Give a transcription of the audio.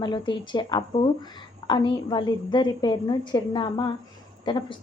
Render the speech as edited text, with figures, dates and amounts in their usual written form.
తీర్చే అప్పు అని వాళ్ళిద్దరి పేరును చిరునామా తన.